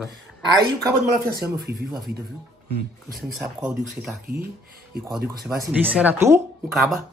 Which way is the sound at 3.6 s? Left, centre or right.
Centre.